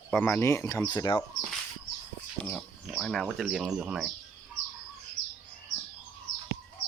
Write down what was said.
ประมาณนี้ทำเสร็จแล้ว นะครับหัวให้น้ำก็จะเรียงกันอยู่ข้างใน